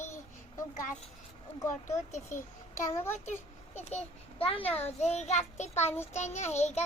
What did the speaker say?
গাছ গর্ত হতেছি কেন করতেছি জানো? যে গাছটি পানি চাই না, এই গাছ।